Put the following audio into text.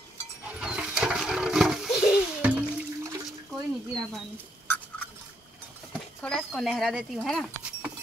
कोई नहीं गिरा पानी। थोड़ा इसको नहरा देती हूँ, है ना।